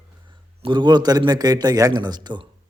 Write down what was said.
ಗುರುಗಳು ತಲೆ ಮ್ಯಾಗ ಕೈ ಇಟ್ಟಾಗ ಹೆಂಗೆ ಅನ್ನಿಸ್ತು?